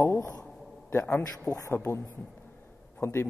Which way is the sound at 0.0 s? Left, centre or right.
Left.